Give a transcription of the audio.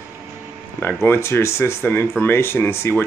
Now go into your system information and see what